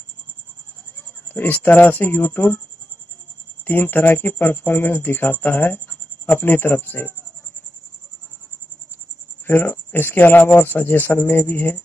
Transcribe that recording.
तो इस तरह से यूट्यूब तीन तरह की परफॉर्मेंस दिखाता है अपनी तरफ से। फिर इसके अलावा और सजेशन में भी है।